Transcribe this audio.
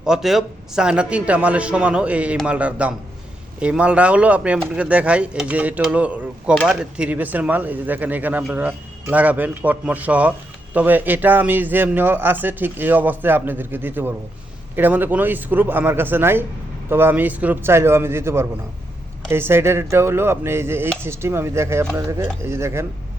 অতএব চায়না তিনটা মালের সমানও এই মালটার দাম। এই মালটা হলো আপনাকে দেখাই, এই যে এটা হলো কভার থ্রি পিসের মাল। এই যে দেখেন, এখানে আপনারা লাগাবেন কটমট সহ। তবে এটা আমি যেমনি আছে ঠিক এই অবস্থায় আপনাদেরকে দিতে পারবো। এটার মধ্যে কোনো স্ক্রুপ আমার কাছে নাই, তবে আমি স্ক্রুপ চাইলেও আমি দিতে পারবো না। এই সাইডের এটা হলো আপনি এই যে এই সিস্টেম আমি দেখাই আপনাদেরকে। এই যে দেখেন।